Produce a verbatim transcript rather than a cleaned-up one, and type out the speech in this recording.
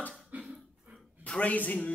Praising.